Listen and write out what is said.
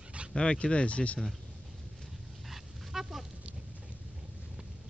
Давай, кидай, здесь она. Апорт.